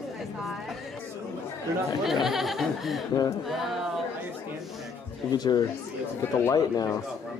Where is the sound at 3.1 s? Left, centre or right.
Left.